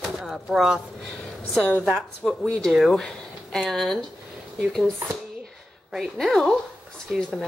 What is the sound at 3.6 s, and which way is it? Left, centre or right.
Speech, centre.